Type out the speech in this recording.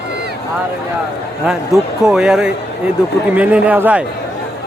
হ্যাঁ, দুঃখ, এই দুঃখ কি মেনে নেওয়া যায়?